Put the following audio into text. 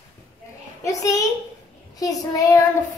You see, he's laying on the